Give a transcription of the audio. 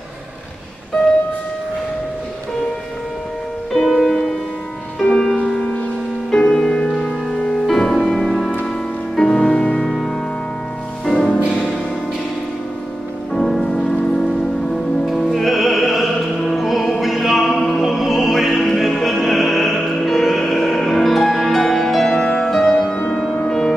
Et tu blanco il me penetre.